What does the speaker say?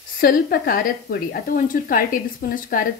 ಸ್ವಲ್ಪ ಖಾರದ ಪುಡಿ ಅಥವಾ ಒಂಚೂರು 1/4 ಟೇಬಲ್ ಸ್ಪೂನಷ್ಟು ಖಾರದ.